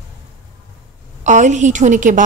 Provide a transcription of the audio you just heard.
Oil heat होने के बाद।